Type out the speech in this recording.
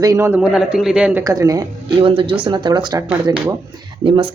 ಇನ್ನೂ ಒಂದು 3-4 ತಿಂಗಳಿದೆ ಅನ್ಬೇಕಾದ್ರೆ ಈ ಒಂದು ಜ್ಯೂಸನ್ನು ತಗೊಳಕ್ಕೆ ಸ್ಟಾರ್ಟ್ ಮಾಡಿದ್ರೆ ನೀವು ನಿಮ್ಮ.